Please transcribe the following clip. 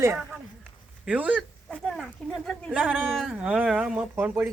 એવું? નાખી નતો. એટલે હારા, હા, મને ફોન પડી.